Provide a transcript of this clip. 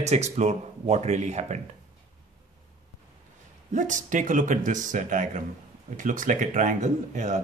Let's explore what really happened. Let's take a look at this diagram. It looks like a triangle.